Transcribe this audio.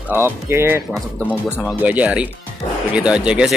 Oke, langsung ketemu gue sama gue aja Ari. Begitu aja guys ya.